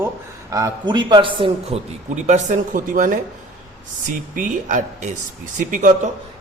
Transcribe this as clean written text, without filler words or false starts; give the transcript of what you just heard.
20% ক্ষতি। 20% ক্ষতি মানে সিপি আর এসপি। সিপি কত?